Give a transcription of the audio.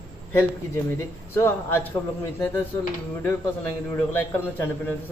Help कीजिए मेरी। सो आज का ब्लॉग में इतना ही था। सो वीडियो पसंद आएंगे तो वीडियो को लाइक करना, चैनल पर।